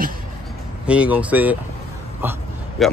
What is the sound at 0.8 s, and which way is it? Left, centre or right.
Speech, centre.